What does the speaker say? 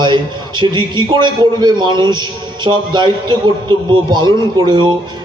সেটি কি করে করবে মানুষ সব দায়িত্ব কর্তব্য পালন করেও?